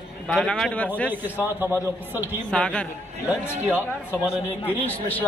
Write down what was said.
Balaghat versus के साथ हमारे ऑफिशियल टीम सागर। लंच किया। सम्माननीय गिरीश मिश्रा।